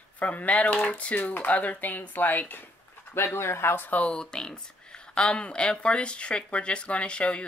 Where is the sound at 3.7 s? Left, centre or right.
Left.